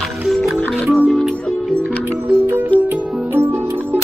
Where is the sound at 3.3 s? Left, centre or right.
Right.